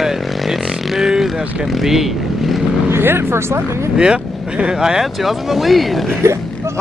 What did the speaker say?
It's smooth as can be. You hit it first lap, didn't you? Yeah. I had to. I was in the lead.